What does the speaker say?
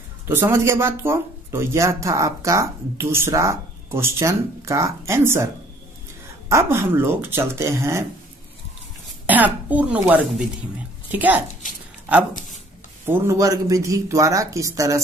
तो समझ गए बात को। तो यह था आपका दूसरा क्वेश्चन का आंसर। अब हम लोग चलते हैं पूर्ण वर्ग विधि में, ठीक है। अब पूर्ण वर्ग विधि द्वारा किस तरह।